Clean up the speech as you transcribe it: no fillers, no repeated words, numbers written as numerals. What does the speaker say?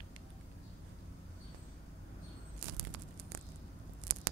(no speech)